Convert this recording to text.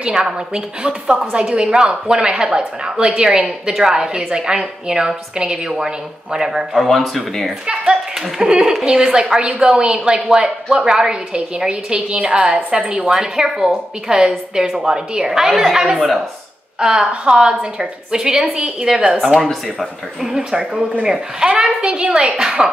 Freaking out. I'm like, Lincoln, what the fuck was I doing wrong? One of my headlights went out, like during the drive. He was like, I'm, you know, just gonna give you a warning, whatever. Our one souvenir. Scrapbook. He was like, are you going, like, what route are you taking? Are you taking 71? Be careful because there's a lot of deer. What else? Hogs and turkeys, which we didn't see either of those. I wanted to see a fucking turkey. I'm sorry, go look in the mirror. And I'm thinking like, oh,